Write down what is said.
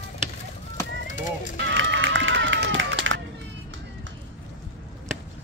Ball.